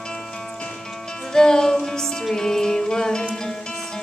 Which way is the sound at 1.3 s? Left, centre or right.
Centre.